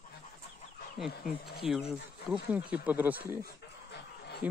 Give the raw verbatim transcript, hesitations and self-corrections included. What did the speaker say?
Такие уже крупненькие, подросли.